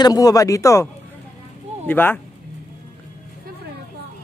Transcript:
Silang bumaba dito. Di ba?